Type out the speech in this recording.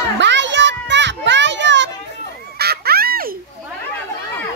Bayot na! Bayot!